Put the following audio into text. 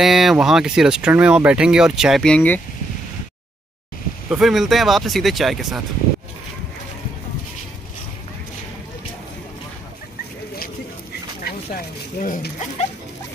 हैं वहाँ किसी रेस्टोरेंट में, वहाँ बैठेंगे और चाय पियेंगे। तो फिर मिलते हैं अब आपसे सीधे चाय के साथ।